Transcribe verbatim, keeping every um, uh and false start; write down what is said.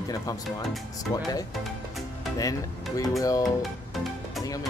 Gonna pump some iron, squat day. Then we will, I think I'm gonna